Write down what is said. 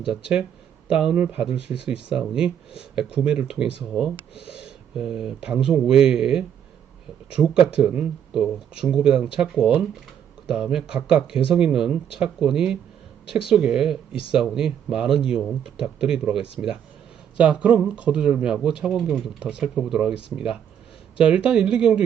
전자책 다운을 받으실 수 있사오니 구매를 통해서 방송 외에 주옥 같은 또 중고배당 차권, 그 다음에 각각 개성 있는 차권이 책 속에 있사오니 많은 이용 부탁드리도록 하겠습니다. 자, 그럼 거두절미하고 차권 경주부터 살펴보도록 하겠습니다. 자, 일단 1, 2경주.